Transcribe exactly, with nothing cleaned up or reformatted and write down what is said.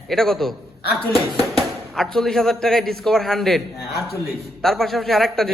এটা কত? আটচল্লিশ। আটচল্লিশ হাজার টাকায় ডিসকভার হান্ড্রেড। হ্যাঁ, আটচল্লিশ। তার পাশাপাশি আরেকটা।